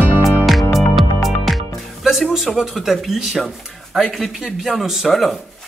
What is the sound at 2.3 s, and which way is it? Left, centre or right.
Speech, centre.